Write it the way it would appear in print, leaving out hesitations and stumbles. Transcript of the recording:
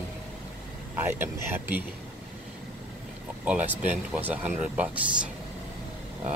I am happy. All I spent was $100.